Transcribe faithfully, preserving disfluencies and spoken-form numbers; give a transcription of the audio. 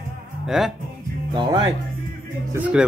É? Dá um like? Se inscreva.